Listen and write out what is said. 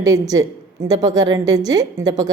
2 inch, இந்த பக்கம் 2 inch, இந்த பக்கம்.